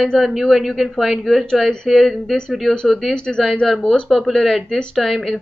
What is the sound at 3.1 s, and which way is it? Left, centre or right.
Speech, left.